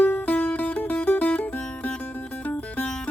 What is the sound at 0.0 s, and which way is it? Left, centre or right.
Music, left.